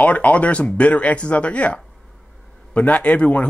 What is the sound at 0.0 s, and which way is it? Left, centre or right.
Speech, left.